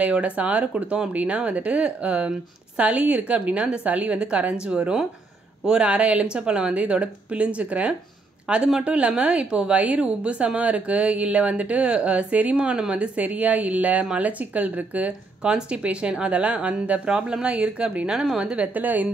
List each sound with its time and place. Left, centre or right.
0.0 s speech: right
18.7 s a woman's voice: right